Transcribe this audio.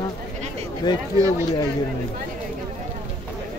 Bekliyor buraya girmek.